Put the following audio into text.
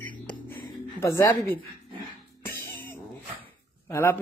N pa Zé Bibit. Vai lá.